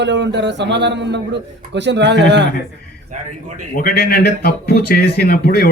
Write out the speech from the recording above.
ఎవరు ఉంటారు? సమాధానం ఉన్నప్పుడు క్వశ్చన్ రాదు కదా. ఒకటేంటంటే తప్పు చేసినప్పుడు.